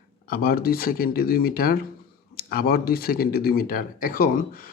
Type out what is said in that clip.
আবার 2 সেকেন্ডে 2 মিটার, আবার 2 সেকেন্ডে 2 মিটার। এখন